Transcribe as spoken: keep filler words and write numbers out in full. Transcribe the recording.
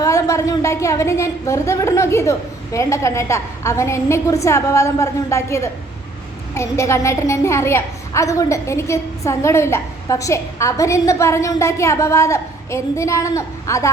അപവാദം പറഞ്ഞുണ്ടാക്കി അവനെ ഞാൻ വെറുതെ വിടണോ ഗീതു? വേണ്ട കണ്ണേട്ട, അവൻ എന്നെക്കുറിച്ച് അപവാദം പറഞ്ഞുണ്ടാക്കിയത്. എന്റെ കണ്ണേട്ടൻ എന്നെ അറിയാം, അതുകൊണ്ട് എനിക്ക് സങ്കടമില്ല. പക്ഷേ അവനെന്ന് പറഞ്ഞുണ്ടാക്കിയ അപവാദം എന്തിനാണെന്നും അത്.